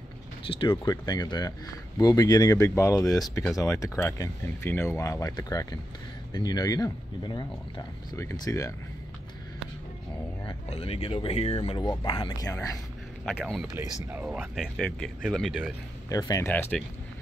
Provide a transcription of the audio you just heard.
Just do a quick thing of that. We'll be getting a big bottle of this because I like the Kraken. And if you know why I like the Kraken, then you know you know. You've been around a long time, so we can see that. All right, well, let me get over here. I'm going to walk behind the counter like I own the place. No, they let me do it. They're fantastic.